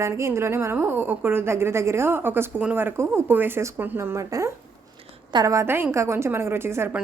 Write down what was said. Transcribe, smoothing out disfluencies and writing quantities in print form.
ఇందులోనే మనము ఒక దగ్గర దగ్గరగా ఒక స్పూన్ వరకు ఉప్పు వేసేసుకుంటున్నాం అన్నమాట. తర్వాత ఇంకా కొంచెం మనకు రుచికి సరిపడిన.